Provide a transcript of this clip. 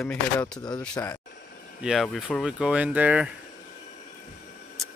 Let me head out to the other side. Yeah, before we go in there,